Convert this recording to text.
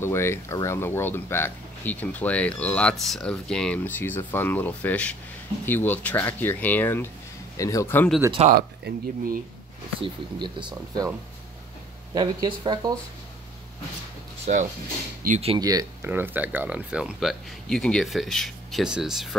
The way around the world and back. He can play lots of games. He's a fun little fish. He will track your hand and he'll come to the top and give me, let's see if we can get this on film. Can I have a kiss, Freckles? So you can get, I don't know if that got on film, but you can get fish kisses from.